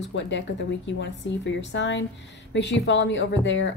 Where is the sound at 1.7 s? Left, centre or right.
Left.